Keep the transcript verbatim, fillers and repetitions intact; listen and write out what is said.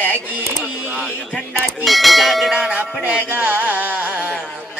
झंडा जीत का गड़ाना पड़ेगा।